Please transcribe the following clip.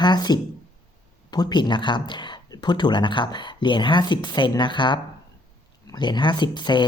50 พูดผิดนะครับ พูดถูกแล้วนะครับ เหรียญ50 เซนนะครับ เหรียญ50 เซ